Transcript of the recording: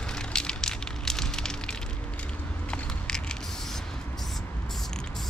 (no speech)